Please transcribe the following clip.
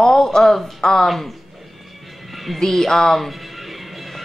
All of the